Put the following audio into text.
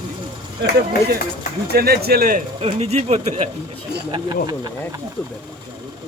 বুচেনের ছেলে, ও নিজেই পড়তে যায়। একই তো ব্যাপার।